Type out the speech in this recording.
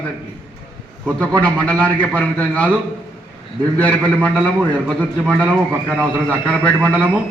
కొత్తకొండ మండలానికే పరిమితం కాదు, భీమదేవరపల్లి మండలము, ఎల్కతుర్తి మండలము, పక్కన అవసరం అక్కన్నపేట మండలము.